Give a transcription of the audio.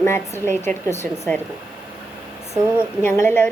Maths related questions ആയിരുന്നു. So ഞങ്ങളെല്ലാവരും.